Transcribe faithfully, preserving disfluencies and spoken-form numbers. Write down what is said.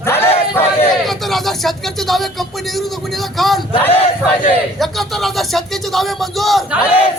एकाहत्तर हजार शेतकऱ्याचे दावे कंपनी विरुद्ध गुन्हे दाखल. एकाहत्तर हजार शेतकऱ्याचे दावे मंजूर.